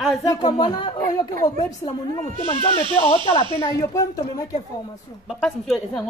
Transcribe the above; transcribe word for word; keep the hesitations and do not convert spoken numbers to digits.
Likambo wana oyo oyoki kobebisela moninga motema, Nzambe mpe aotala mpe na yo mpo moto omemaki information. Bapasi mosusu eza yango.